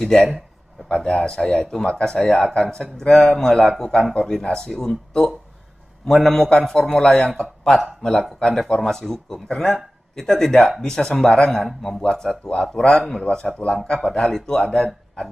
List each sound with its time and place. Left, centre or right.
0.0 s a man's voice: centre
11.6 s a man's voice: centre
12.0 s speech: centre